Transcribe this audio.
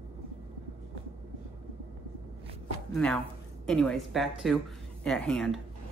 Now, anyways, back to at hand.